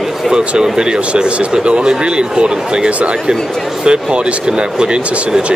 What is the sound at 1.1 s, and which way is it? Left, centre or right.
Speech, right.